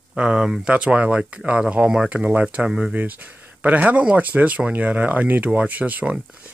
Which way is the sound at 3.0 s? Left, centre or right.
Right.